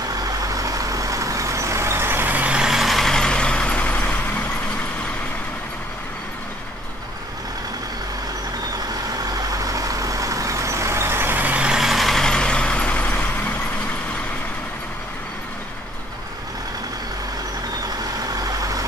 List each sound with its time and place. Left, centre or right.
0.1 s vehicle: right; by 4.2 s centre
8.7 s vehicle: right; by 13.2 s centre
18.3 s vehicle: right